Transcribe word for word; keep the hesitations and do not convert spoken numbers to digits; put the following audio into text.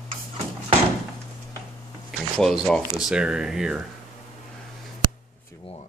You can close off this area here if you want.